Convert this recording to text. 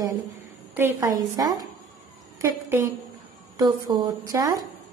3 5 are 15, 2 4 are.